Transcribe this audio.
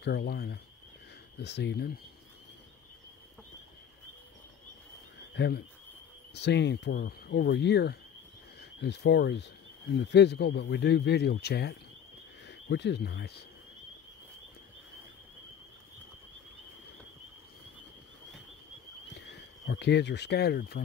Carolina this evening. Haven't seen him for over a year as far as in the physical, but we do video chat, which is nice. Our kids are scattered from